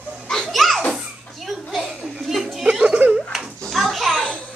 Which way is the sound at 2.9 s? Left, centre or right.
Right.